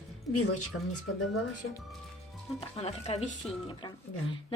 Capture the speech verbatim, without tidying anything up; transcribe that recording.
Білочка мені сподобалася. Ну так, вона така весіння прям. Да.